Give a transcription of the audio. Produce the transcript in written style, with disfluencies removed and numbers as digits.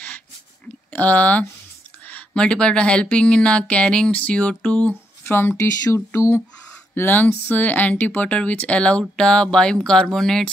Multiple helping in carrying CO2 from tissue to lungs, antiporter which allow the bicarbonates.